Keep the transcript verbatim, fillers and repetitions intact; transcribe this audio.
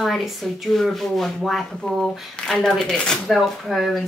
It's so durable and wipeable. I love it that it's Velcro and